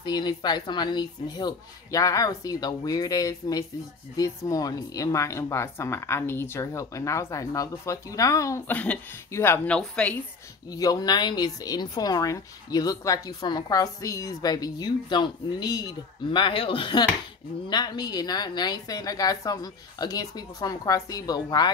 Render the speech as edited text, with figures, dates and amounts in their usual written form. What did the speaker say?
And it's like somebody needs some help. Y'all, I received a weird ass message this morning in my inbox talking about, I need your help. And I was like, no, the fuck you don't. You have no face. Your name is in foreign. You look like you from across seas, baby. You don't need my help. Not me. And I ain't saying I got something against people from across seas, but why